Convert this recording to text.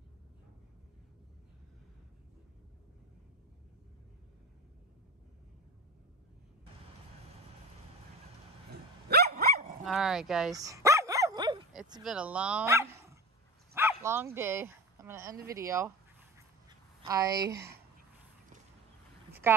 All right, guys. It's been a long, long day. I'm going to end the video. I've got